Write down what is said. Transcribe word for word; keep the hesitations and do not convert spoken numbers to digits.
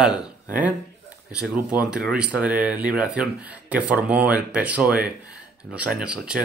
¿Eh? Ese grupo antiterrorista de liberación que formó el P S O E en los años ochenta.